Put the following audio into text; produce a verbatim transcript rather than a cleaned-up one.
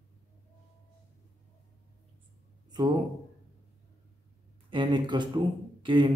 So n equals to k.